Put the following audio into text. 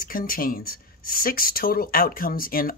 Contains 6 total outcomes in